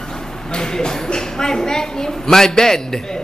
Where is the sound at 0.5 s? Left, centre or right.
Left.